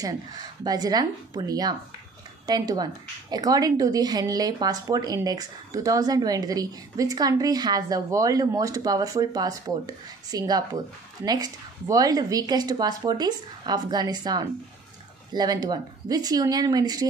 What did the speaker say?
Bajrang Punia. 10th one. According to the Henley Passport Index 2023, which country has the world most powerful passport? Singapore. Next, world weakest passport is Afghanistan. 11th one. Which union ministry